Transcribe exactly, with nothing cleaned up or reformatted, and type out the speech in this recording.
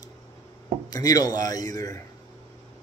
And he don't lie either.